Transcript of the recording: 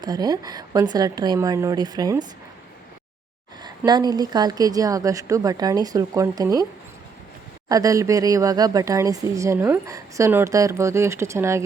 ಒಂದು ಸಲ ಟ್ರೈ ಮಾಡಿ ನೋಡಿ ಫ್ರೆಂಡ್ಸ್. ನಾನಿಲ್ಲಿ 1/4 kg ಆಗಷ್ಟು ಬಟಾಣಿ ಸುಲ್ಕೊಳ್ತೀನಿ. ಅದರಲ್ಲಿ ಬೇರೆ ಇವಾಗ ಬಟಾಣಿ ಸೀಸನು. ಸೊ ನೋಡ್ತಾ ಇರ್ಬೋದು ಎಷ್ಟು ಚೆನ್ನಾಗಿ.